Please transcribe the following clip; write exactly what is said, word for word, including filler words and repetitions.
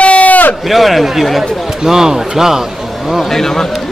Mirá, van al tío, No, claro, no. Hay una más.